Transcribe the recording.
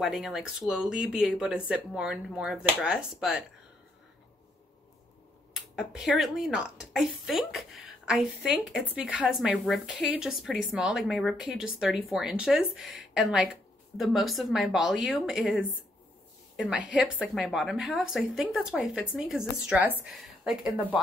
Wedding and like slowly be able to zip more and more of the dress, but apparently not. I think it's because my rib cage is pretty small. Like my rib cage is 34 inches and like the most of my volume is in my hips, like my bottom half. So I think that's why it fits me, because this dress, like in the bottom